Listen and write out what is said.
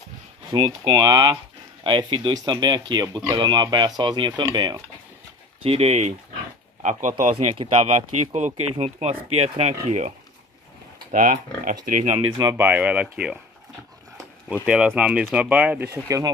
Junto com a F2 também aqui, ó. Botei ela numa baia sozinha também, ó. Tirei a cotozinha que tava aqui e coloquei junto com as Pietrain aqui, ó. Tá? As três na mesma baia, ó, ela aqui, ó. Botei elas na mesma baia, deixa que elas vão.